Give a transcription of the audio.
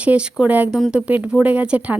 শেষ করে একদম তো পেট ভরে গেছে।